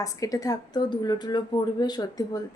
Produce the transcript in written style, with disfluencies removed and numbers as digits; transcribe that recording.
বাস্কেটে থাকতো, ধুলো টুলো পড়বে সত্যি বলতে।